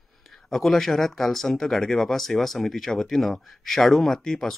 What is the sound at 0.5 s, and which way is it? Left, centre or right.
Speech, centre.